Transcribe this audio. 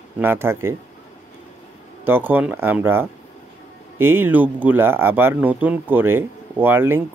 না থাকে, তখন আমরা এই লুপগুলা আবার নতুন করে ওয়ার্লিং।